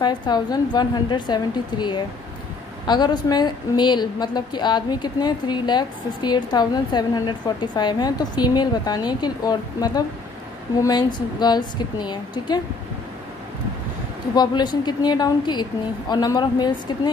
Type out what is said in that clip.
3,85,173 है। अगर उसमें मेल मतलब कि आदमी कितने हैं, 3,58,745 हैं, तो फीमेल बतानी है कि और मतलब वुमेन्स गर्ल्स कितनी है, ठीक है। तो पॉपुलेशन कितनी है टाउन की, इतनी, और number of mails कितने?